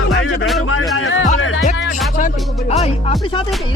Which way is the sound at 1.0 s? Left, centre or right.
Left.